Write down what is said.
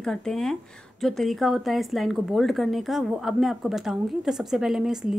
करते हैं। जो तरीका होता है इस लाइन को बोल्ड करने का वो अब मैं आपको बताऊंगी। तो सबसे पहले मैं इस